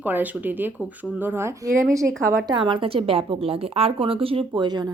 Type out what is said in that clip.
কড়াইশুঁটি দিয়ে খুব সুন্দর হয়। নিরামিষ এই খাবারটা আমার কাছে ব্যাপক লাগে, আর কোনো কিছুরই প্রয়োজন হয়।